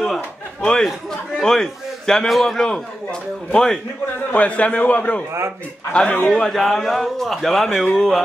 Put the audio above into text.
Oi, oi, si ameua bro. Oi, oi, si ameua bro. Ameua jamaa. Jamaa ameua.